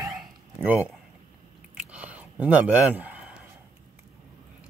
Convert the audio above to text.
Oh, it's not bad.